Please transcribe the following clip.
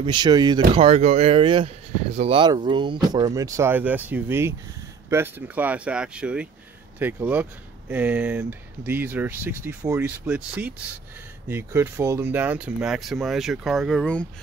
Let me show you the cargo area. There's a lot of room for a midsize SUV. Best in class, actually. Take a look. And these are 60-40 split seats. You could fold them down to maximize your cargo room.